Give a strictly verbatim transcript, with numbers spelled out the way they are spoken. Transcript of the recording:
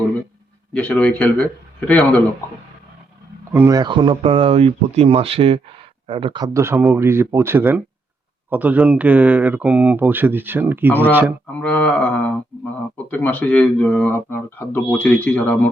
করবে, দেশের হয়ে খেলবে, এটাই আমাদের লক্ষ্য। উম, এখন আপনারা ওই প্রতি মাসে একটা খাদ্য সামগ্রী যে পৌঁছে দেন, কতজনকে এরকম পৌঁছে দিচ্ছেন, কি আমরা দিচ্ছেন? আমরা আহ, প্রত্যেক মাসে যে আহ, আপনার খাদ্য পৌঁছে দিচ্ছি যারা।